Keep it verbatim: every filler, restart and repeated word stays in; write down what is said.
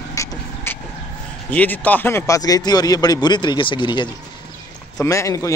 ये जी तार में फंस गई थी और ये बड़ी बुरी तरीके से गिरी है जी। तो मैं इनको।